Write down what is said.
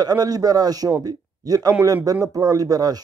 Ana libération bi? Yéen amu leen benn plan libération.